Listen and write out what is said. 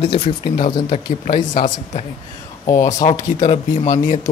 से 15,000 तक की प्राइस जा सकता है। और साउथ की तरफ भी मानिए तो।